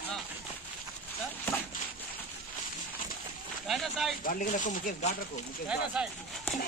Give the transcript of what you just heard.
Guard लेके रखो Mukesh, guard रखो मुकेश। साइड।